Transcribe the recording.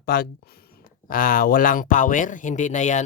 Pag walang power, hindi na yan.